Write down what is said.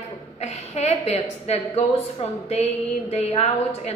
A habit that goes from day in, day out, and